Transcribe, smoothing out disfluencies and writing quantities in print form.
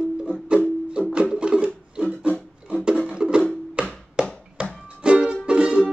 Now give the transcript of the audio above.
(no speech)